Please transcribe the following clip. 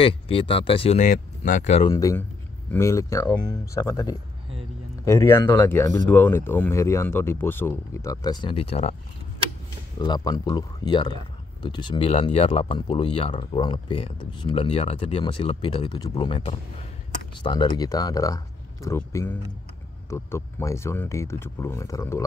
Oke, kita tes unit Naga Runting miliknya Om siapa tadi? Herianto. Herianto lagi, ambil 2 unit Om Herianto di Poso. Kita tesnya di jarak 80 yard, 79 yard, 80 yard kurang lebih. 79 yard aja dia masih lebih dari 70 meter. Standar kita adalah dropping tutup my zone di 70 meter. Untuk